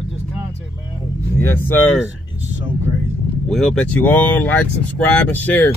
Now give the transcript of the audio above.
This content, man. Yes, sir. This is so crazy. We hope that you all like, subscribe, and share.